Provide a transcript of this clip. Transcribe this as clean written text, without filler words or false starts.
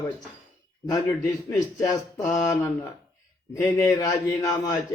వచ్చి నన్ను డిస్మిస్ చేస్తానన్నాడు. నేనే రాజీనామా.